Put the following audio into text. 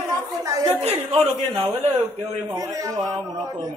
Jekiri ọrụ gị na wele oke nwa ọmụrụ ọkụ.